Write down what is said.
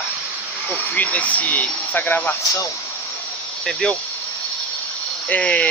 Ouvindo essa gravação, entendeu?